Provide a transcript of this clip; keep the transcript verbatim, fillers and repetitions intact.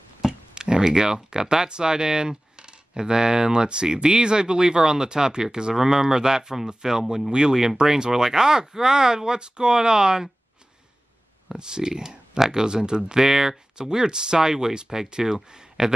There we go. Got that side in. And then, let's see. These, I believe, are on the top here, because I remember that from the film when Wheelie and Brains were like, oh, God, what's going on? Let's see. That goes into there. It's a weird sideways peg, too. And